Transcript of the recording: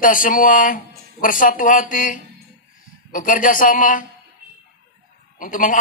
Kita semua bersatu hati, bekerja sama untuk.